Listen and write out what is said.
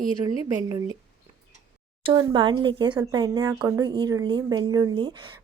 ಈರುಳ್ಳಿ, ಬೆಳ್ಳುಳ್ಳಿ. ಒಂದು ಬಾಣಲಿಗೆ ಸ್ವಲ್ಪ ಎಣ್ಣೆ ಹಾಕ್ಕೊಂಡು ಈರುಳ್ಳಿ, ಬೆಳ್ಳುಳ್ಳಿ.